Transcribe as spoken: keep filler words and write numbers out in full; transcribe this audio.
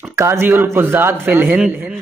काज़ीउल कुज़ात fill Hind.